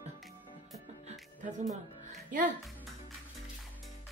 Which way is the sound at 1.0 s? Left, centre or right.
Right.